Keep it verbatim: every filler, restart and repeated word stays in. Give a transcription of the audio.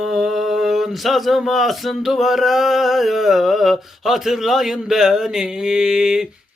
Sazımı asın duvara, hatırlayın beni.